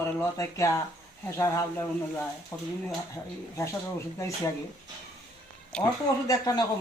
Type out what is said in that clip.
লতাইকা হেসার হাবলা অনুযায়ী কতদিন হেসারের ওষুধ খাইছি আগে, অত ওষুধ একটা না কম।